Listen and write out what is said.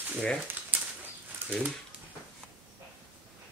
Yeah. Please.